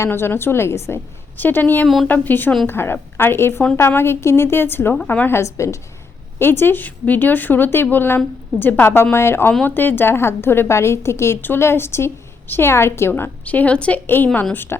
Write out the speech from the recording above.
কেন যেন চলে গেছে, সেটা নিয়ে মনটা ভীষণ খারাপ। আর এই ফোনটা আমাকে কিনে দিয়েছিল আমার হাজব্যান্ড। এই যে ভিডিওর শুরুতেই বললাম যে বাবা মায়ের অমতে যার হাত ধরে বাড়ি থেকে চলে আসছি, সে আর কেউ না, সে হচ্ছে এই মানুষটা।